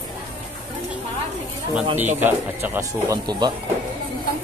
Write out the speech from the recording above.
Mantika at saka sukang tuba.